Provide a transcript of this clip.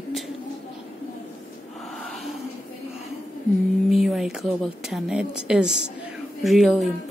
MIUI Global 10. It is really.